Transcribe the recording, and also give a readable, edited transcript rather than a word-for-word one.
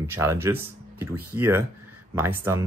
Challenges, die du hier meistern.